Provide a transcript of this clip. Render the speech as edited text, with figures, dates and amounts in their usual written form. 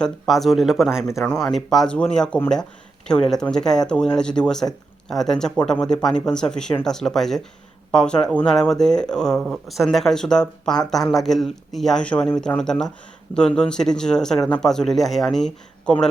पाजवलेलं पण आहे मित्रांनो. आणि पाजवून या कोंबड्या ठेवलेल्या आहेत. म्हणजे काय, आता उन्हाळ्याचे दिवस आहेत, त्यांच्या पोटामध्ये पाणी पण सफिशियंट असलं पाहिजे. उन्हाळ्यामध्ये संध्याकाळीसुद्धा तहान लागेल या हिशोबाने मित्रांनो त्यांना 2-2 सिरिंज सगळ्यांना पाजवलेली आहे. आणि कोंबड्या.